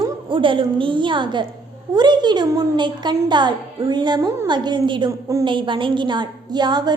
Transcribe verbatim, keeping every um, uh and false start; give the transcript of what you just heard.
உடலும் நீயாக உருகிடும் உன்னை கண்டால் உள்ளமும் மகிழ்ந்திடும் உன்னை வணங்கினால் யாவர்.